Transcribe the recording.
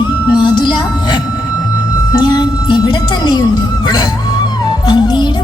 മാതുല, ഞാൻ ഇവിടെ തന്നെയുണ്ട്. അങ്ങയുടെ.